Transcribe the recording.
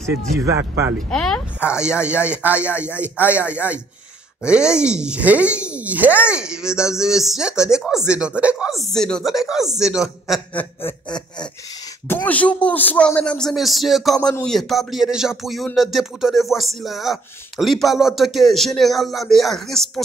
Se Diva k pale. Ayayay, ayayay, ayayay. Hey, hey, hey, medam e mesye, tande koze non, tande koze non, tande koze non. Bonjou, bonswa, medam e mesye, kòman nou ye? Pa bliye deja pou youn, de pou tande vwa sila a, li pa lòt ke jeneral lame a, responsab.